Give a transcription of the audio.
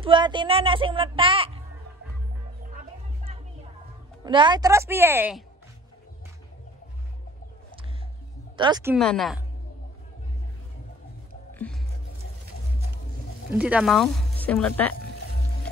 Bu Atine nek sing mlethek. Udah, terus piye? Terus gimana? Nanti tak mau sing mlethek.